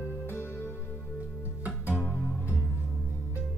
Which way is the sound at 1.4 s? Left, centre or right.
Right.